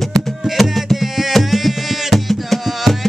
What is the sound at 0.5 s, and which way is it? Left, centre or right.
Music, centre.